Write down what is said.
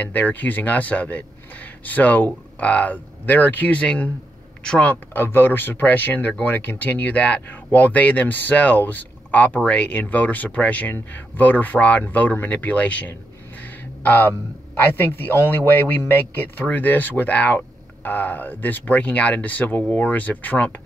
They're accusing us of it. So they're accusing Trump of voter suppression. They're going to continue that while they themselves operate in voter suppression, voter fraud, and voter manipulation. I think the only way we make it through this without this breaking out into civil war is if Trump